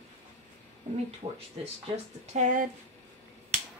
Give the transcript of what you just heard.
Let me torch this just a tad.